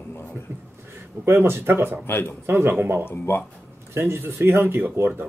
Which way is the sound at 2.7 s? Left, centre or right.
Right.